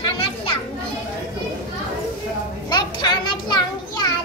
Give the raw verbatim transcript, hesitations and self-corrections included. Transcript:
खाना खिलाऊंगी, मैं खाना खिलाऊंगी आज।